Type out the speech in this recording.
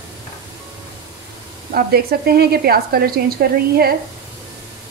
आप देख सकते हैं कि प्याज कलर चेंज कर रही है।